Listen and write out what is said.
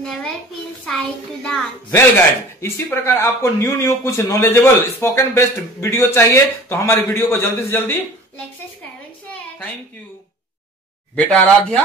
Never feel shy to dance. Well guys, इसी प्रकार आपको न्यू न्यू कुछ knowledgeable spoken based video चाहिए तो हमारे वीडियो को जल्दी से जल्दी like, subscribe and share. Thank you. बेटा आराध्या।